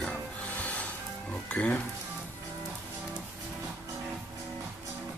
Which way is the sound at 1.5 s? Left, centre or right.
Centre.